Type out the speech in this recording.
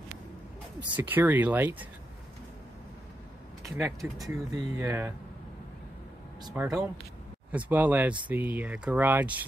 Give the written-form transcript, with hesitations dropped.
Security light connected to the Smarthome, as well as the garage